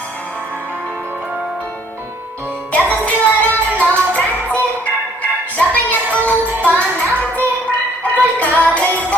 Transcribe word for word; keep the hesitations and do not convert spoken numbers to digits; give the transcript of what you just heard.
Я зустріла рано вранці жабенятко у панамці, полькати.